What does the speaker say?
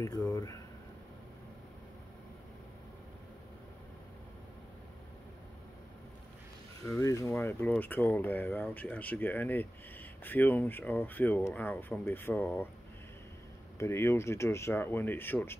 Good. The reason why it blows cold air out, it has to get any fumes or fuel out from before, but it usually does that when it shuts